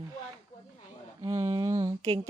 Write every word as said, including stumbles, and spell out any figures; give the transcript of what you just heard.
อืมเก่ง